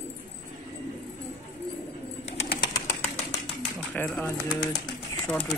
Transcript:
तो खैर आज शॉर्ट।